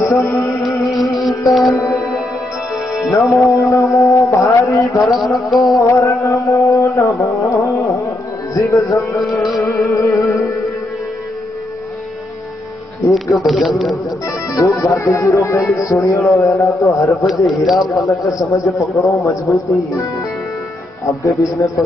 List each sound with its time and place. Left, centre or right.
0.0 s music: left
1.5 s a man's voice: centre
3.2 s a man's voice: left
5.0 s a man's voice: centre
5.8 s a man's voice: left
7.0 s carnatic music: left
8.5 s a man's voice: left
13.1 s a man's voice: centre
14.5 s a man's voice: left
17.3 s a man's voice: centre
18.0 s a man's voice: left
21.2 s a man's voice: left